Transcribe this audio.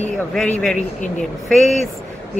A very, very Indian face.